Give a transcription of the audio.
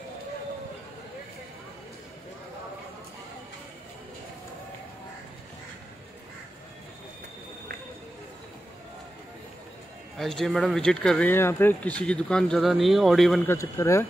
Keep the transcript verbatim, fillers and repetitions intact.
S D M madam visit कर रही है यहाँ पे, किसी की दुकान ज़्यादा नहीं है, ऑड इवन का चक्कर है।